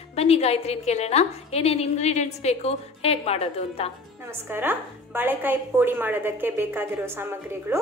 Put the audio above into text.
ಬನ್ನಿ ಗಾಯತ್ರಿನ ಕೇಳೋಣ ಏನೇನು ಇಂಗ್ರೀಡಿಯೆಂಟ್ಸ್ ಬೇಕು, ಹೇಗೆ ಮಾಡೋದು ಅಂತ. ನಮಸ್ಕಾರ. ಬಾಳೆಕಾಯಿ ಪೋಡಿ ಮಾಡೋದಕ್ಕೆ ಬೇಕಾಗಿರೋ ಸಾಮಗ್ರಿಗಳು.